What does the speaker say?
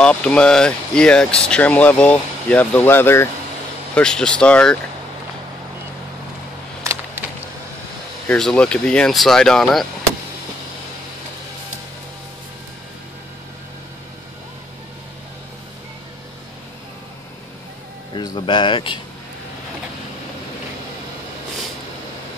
Optima EX trim level. You have the leather, push to start. Here's a look at the inside on it. Here's the back.